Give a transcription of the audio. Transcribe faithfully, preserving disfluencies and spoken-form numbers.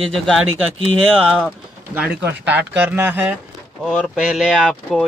ये जो गाड़ी का की है, गाड़ी को स्टार्ट करना है और पहले आपको।